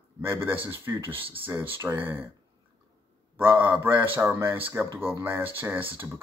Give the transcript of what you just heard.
Maybe that's his future, said Strahan. Bradshaw remains skeptical of Lance's chances to become.